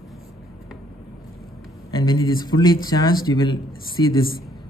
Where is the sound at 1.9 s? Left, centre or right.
Centre.